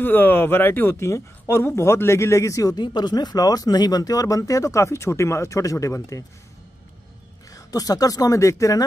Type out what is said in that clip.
Variety होती हैं और वो बहुत लेगी लेगी सी होती हैं, पर उसमें फ्लावर्स नहीं बनते, और बनते हैं तो काफ़ी छोटे छोटे बनते हैं। तो सकर्स को हमें देखते रहना।